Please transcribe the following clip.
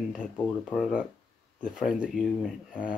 Had bought a product, the friend that you